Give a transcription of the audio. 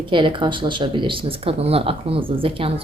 Ile karşılaşabilirsiniz. Kadınlar aklınızı, zekanızı.